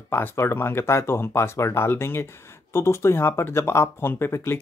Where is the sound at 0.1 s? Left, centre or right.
Left.